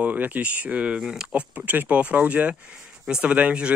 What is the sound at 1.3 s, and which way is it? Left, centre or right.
Speech, right.